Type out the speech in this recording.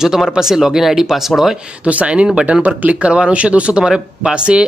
જો તમારી પાસે login ID password હોય તો sign in button પર ક્લિક કરવાનું છે. દોસ્તો, તમારે પાસે